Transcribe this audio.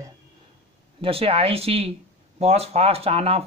जैसे आईसी बहुत फास्ट आना।